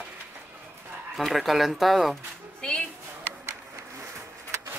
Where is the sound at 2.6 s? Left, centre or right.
Centre.